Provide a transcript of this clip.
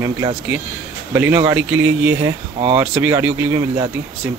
Class की है। Baleno गाड़ी के लिए ये है और सभी गाड़ियों के लिए भी मिल जाती है।